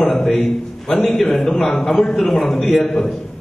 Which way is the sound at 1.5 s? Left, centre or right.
Left.